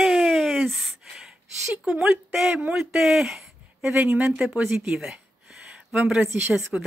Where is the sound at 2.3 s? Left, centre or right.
Centre.